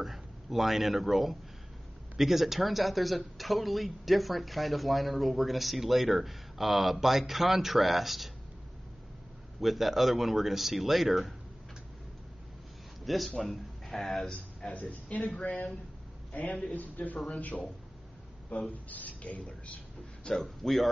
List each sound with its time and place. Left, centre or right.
0.0 s speech: centre
9.6 s speech: centre
13.0 s a man's voice: centre
14.3 s a man's voice: left
18.5 s a man's voice: left
20.3 s speech: centre